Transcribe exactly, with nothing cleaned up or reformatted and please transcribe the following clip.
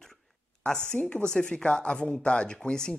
Assim que você ficar à vontade com esse